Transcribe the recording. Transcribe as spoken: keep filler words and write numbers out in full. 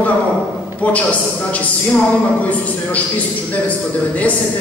Odamo počast, znači, svima onima koji su se još tisuću devetsto devedesete.